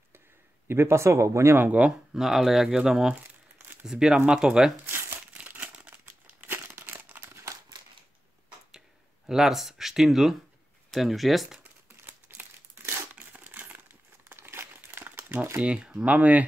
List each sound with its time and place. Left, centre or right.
0.7 s speech: right
1.7 s speech: centre
2.1 s speech: centre
4.8 s crumpling: right
6.4 s crumpling: right
9.3 s speech: centre
12.1 s crumpling: right
15.6 s speech: centre